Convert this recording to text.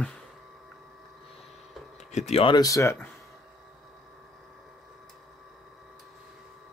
Hit the auto set.